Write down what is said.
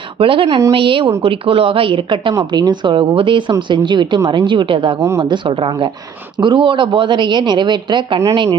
உலக நன்மையே உன் குறிக்கோளாக இருக்கட்டும் அப்படின்னு உபதேசம் செஞ்சு விட்டு மறைஞ்சு விட்டதாகவும் வந்து சொல்கிறாங்க. குருவோட போதனையை நிறைவேற்ற கண்ணனை.